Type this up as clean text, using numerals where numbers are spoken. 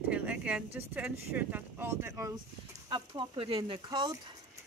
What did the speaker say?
Again, just to ensure that all the oils are properly in the coat.